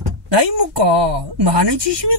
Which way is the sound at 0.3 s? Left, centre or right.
Right.